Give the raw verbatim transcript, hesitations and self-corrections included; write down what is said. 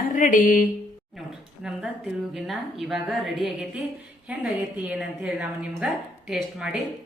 Ready. ನೋಡ್ರಿ, ನಮ್ದು ತಿಳುಗಿನ್ನ ಇವಾಗ ರೆಡಿ ಆಗೈತಿ. ಹೆಂಗಾಗೈತಿ ಏನಂತ ಹೇಳಿ ನಾವು ನಿಮ್ಗೆ ಟೇಸ್ಟ್ ಮಾಡಿ.